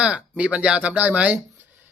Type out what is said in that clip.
มีปัญญาทำได้ไหม